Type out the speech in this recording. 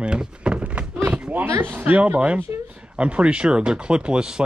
Man. Wait, you want them? Yeah, I'll buy them. I'm pretty sure they're clipless.